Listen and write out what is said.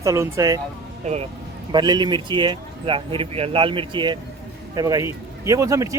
लोणचं आहे. हे बघा, भरलेली मिरची आहे, हिरवी लाल मिरची आहे. हे बघा, ही ये कोणसा मिरची?